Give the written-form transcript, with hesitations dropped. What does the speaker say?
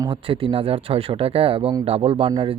হচ্ছে 3600 টাকা এবং ডাবল বার্নারের।